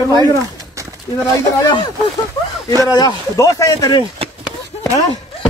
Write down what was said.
इधर इधर इधर आजा, इधर आजा। दोस्त है ये तेरे हैं?